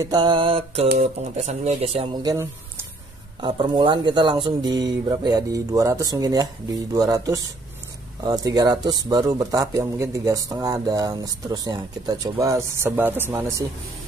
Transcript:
Kita ke pengetesan dulu ya guys ya. Mungkin permulaan kita langsung di berapa ya, di 200 mungkin ya, di 200, 300 baru bertahap ya, mungkin 3,5 dan seterusnya. Kita coba sebatas mana sih.